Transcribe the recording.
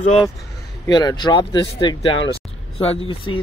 Off. You're gonna drop this stick down. So as you can see,